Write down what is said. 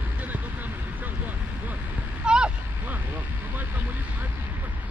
Vai.